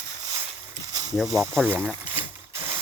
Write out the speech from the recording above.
เดี๋ยวบอกพ่อหลวงแล้ว